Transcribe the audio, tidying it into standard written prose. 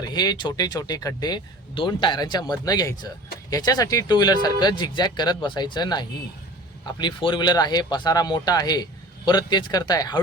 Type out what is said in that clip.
हे छोटे छोटे खड्डे दोन टायरांच्या मधनं घ्यायचं. ह्याच्यासाठी टू व्हीलर सारखं झिगझॅग करत बसायचं नाही. आपली फोर व्हीलर आहे, पसारा मोठा आहे, परत तेच करताय. हळू.